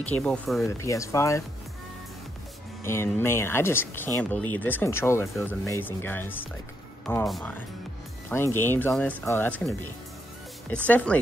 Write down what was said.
Cable for the PS5. And man, I just can't believe this controller feels amazing, guys. Like, oh my. Playing games on this, oh, that's gonna be, it's definitely